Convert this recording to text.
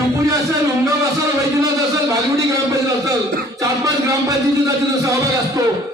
शिवपुरी असेल, उमगाव असेल, वैद्यनाथ असेल, भालवडी ग्रामपंचायत असेल, 4-5 ग्रामपंचायतीचा तिथं सहभाग असतो.